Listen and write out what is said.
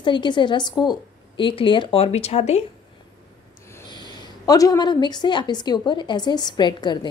तरीके से रस्क को एक लेयर और बिछा दें और जो हमारा मिक्स है आप इसके ऊपर ऐसे स्प्रेड कर दें।